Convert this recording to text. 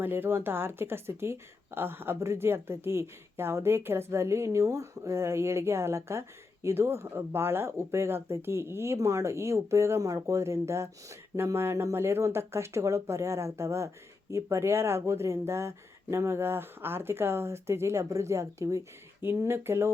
ನಮ್ಮಲ್ಲಿರುವಂಥ ಆರ್ಥಿಕ ಸ್ಥಿತಿ ಅಭಿವೃದ್ಧಿ ಆಗ್ತೈತಿ. ಯಾವುದೇ ಕೆಲಸದಲ್ಲಿ ನೀವು ಏಳಿಗೆ ಆಗ್ಲಿಕ್ಕ ಇದು ಭಾಳ ಉಪಯೋಗ ಆಗ್ತೈತಿ. ಈ ಉಪಯೋಗ ಮಾಡ್ಕೋದ್ರಿಂದ ನಮ್ಮಲ್ಲಿರುವಂಥ ಕಷ್ಟಗಳು ಪರಿಹಾರ ಆಗ್ತವೆ. ಈ ಪರಿಹಾರ ಆಗೋದ್ರಿಂದ ನಮಗೆ ಆರ್ಥಿಕ ಸ್ಥಿತಿಲಿ ಅಭಿವೃದ್ಧಿ ಆಗ್ತೀವಿ. ಇನ್ನು ಕೆಲವು.